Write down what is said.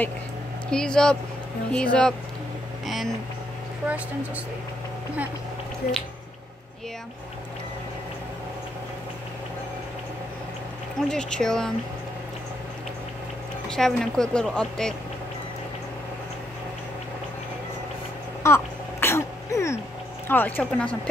He's up, he's up, and Preston's asleep. Yeah. We're just chilling. Just having a quick little update. Oh, choking on some.